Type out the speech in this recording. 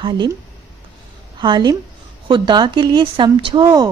हालिम, हालिम, खुदा के लिए समझो।